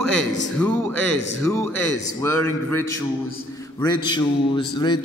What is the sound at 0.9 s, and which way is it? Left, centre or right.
A man's voice, right.